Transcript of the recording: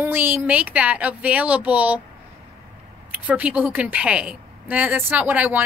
Only make that available for people who can pay. That's not what I want.